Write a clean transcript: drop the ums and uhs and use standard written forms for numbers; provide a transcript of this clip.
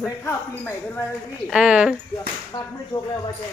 ไปข้าวปีใหม่เพิ่นว่าจังซี่ เออ เกือบมัดมือชกแล้วว่าใจ